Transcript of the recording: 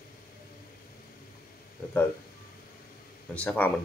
Từ từ mình sẽ vào mình.